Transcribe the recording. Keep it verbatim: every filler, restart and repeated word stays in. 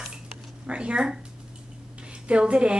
Right here. Filled it in.